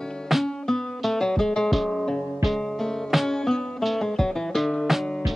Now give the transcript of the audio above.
(no speech)